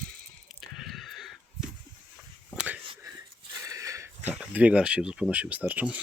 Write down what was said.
Tak, dwie garści w zupełności wystarczą.